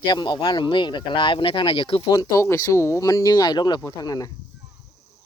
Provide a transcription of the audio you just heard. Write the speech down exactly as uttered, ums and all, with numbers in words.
แจ่มออกมาแล้วเมฆแล้วก็ลายไปในทางนั้นอย่าคือฝนตกเลยสู้มันเหนื่อยลงแล้วผู้ทางนั้นนะ